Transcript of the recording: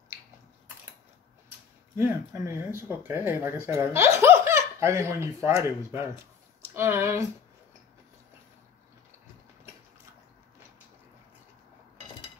Yeah, I mean, it's okay. Like I said, I think when you fried it, it was better.